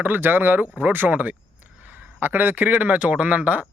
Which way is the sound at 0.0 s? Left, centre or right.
Right.